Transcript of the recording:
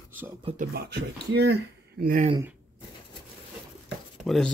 So put the box right here, and then what is